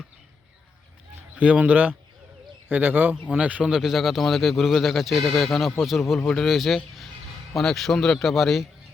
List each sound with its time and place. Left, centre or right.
1.4 s speech: right
3.3 s a man's voice: right
3.7 s a man's voice: centre